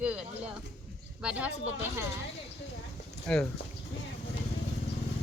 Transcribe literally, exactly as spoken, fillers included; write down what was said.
กิดแล้ว บัดนี้เฮาสิบ่ไปหา เออ